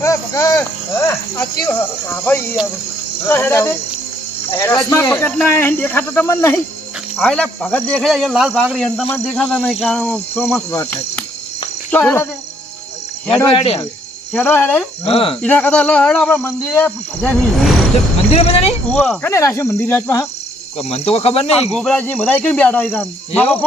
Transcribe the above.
હે ભગત, આ ચી હા ભાઈ યાર. તો હેડા દે. ચશ્મા ભગત ના એને દેખાતો તમને નહીં. હા, એટલે ભગત દેખાય યાર, લાલ પાઘડી અને તમારે દેખાતા નહીં, કારણ ચોમાસ. વાત સાચી. તો હેડા દે. હેડો હેડે. હેડો હેડે. હા. એના કરતા લો હેડો આપણે મંદિરે ભજન. મંદિરે બધા નહીં? ઉવ્વ. કને રાખ્યો મંદિર રાજમાં? મને તો કોઈ ખબર આ નહીં. ગોબરાજી બધા કેમ બેઠા હતા? એવું?